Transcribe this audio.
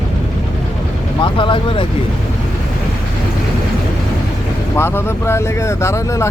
মাথা লাগবে নাকি? মাথা তো প্রায় লেগে দাঁড়ালে।